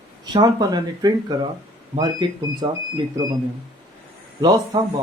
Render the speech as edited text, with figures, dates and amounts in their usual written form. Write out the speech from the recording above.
शहाणपणाने trade करा, market तुमचा मित्र बनेल. लॉस थांबवा.